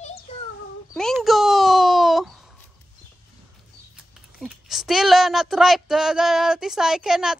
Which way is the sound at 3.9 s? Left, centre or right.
Centre.